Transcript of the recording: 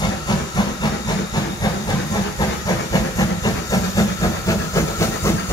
(no speech)